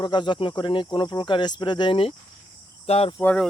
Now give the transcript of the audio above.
প্রকার যত্ন করিনি, কোনো প্রকার স্প্রে দেয়নি, তারপরেও।